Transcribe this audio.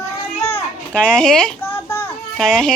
काय आहे? काय आहे?